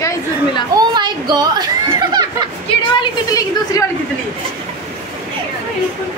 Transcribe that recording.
Guys Urmila. Oh my God. कीड़े वाली तितली की दूसरी वाली तितली?